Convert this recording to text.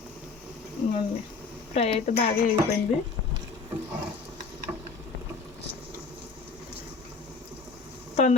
Fry అయితే బాగా వేగిపోయింది.